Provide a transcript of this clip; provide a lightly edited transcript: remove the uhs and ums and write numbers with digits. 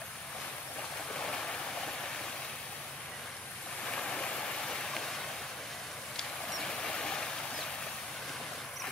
(no speech)